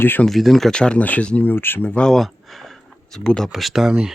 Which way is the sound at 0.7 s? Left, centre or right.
Centre.